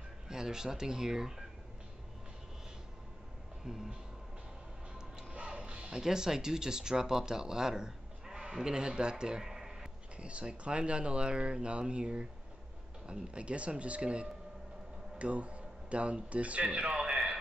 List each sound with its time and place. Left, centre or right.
0.3 s speech: centre
3.6 s speech: centre
5.3 s music: right
5.9 s speech: centre
9.2 s a sound: centre
10.1 s speech: right
17.0 s a sound: centre